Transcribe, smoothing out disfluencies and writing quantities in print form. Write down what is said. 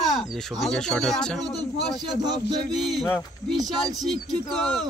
এই যে শফিকের শট হচ্ছে। বিশাল শিক্ষিত।